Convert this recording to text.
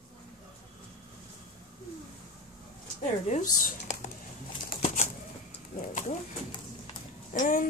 There it is. There we go. And